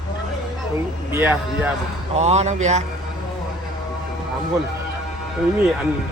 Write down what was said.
น้องเบียร์เบียร์ อ๋อ น้องเบียร์ สามคนมันมีอัน